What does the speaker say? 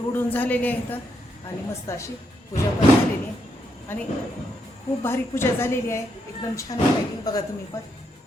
उडून झालेली आहे इथं आणि मस्त अशी पूजा पण झालेली आहे आणि खूप भारी पूजा झालेली आहे, एकदम छान वाटायली. बघा तुम्ही पण.